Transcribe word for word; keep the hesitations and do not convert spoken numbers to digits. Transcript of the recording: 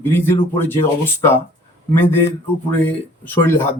ব্রিজের উপরে যে অবস্থা, মেয়েদের উপরে শরীরে হাত।